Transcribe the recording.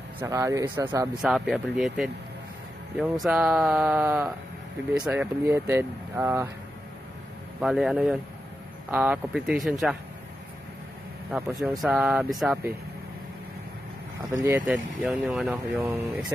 Saka yung isa sa Bisapi affiliated. Yung sa PBSI affiliated, bale ano yun, competition siya. Tapos yung sa Bisapi affiliated, yun yung ano, yung